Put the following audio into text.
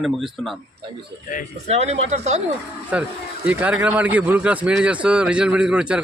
ముగిస్తున్నాను. శ్రావణి మాట్లాడతా. సార్, ఈ కార్యక్రమానికి Blue Cross managers, regional manager కూడా వచ్చారు.